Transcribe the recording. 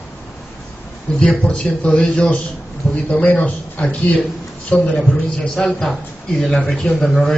Un 10% de ellos, un poquito menos, aquí son de la provincia de Salta y de la región del noroeste.